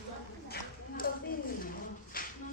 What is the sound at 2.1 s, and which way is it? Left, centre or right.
Music, left.